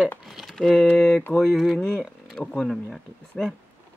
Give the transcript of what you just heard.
こういうふうにお好み焼きですね。